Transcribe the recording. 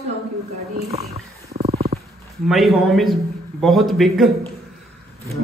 My home is بہت بگ۔